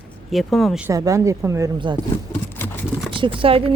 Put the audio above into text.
Yapamamışlar. Ben de yapamıyorum zaten. Çıksaydı.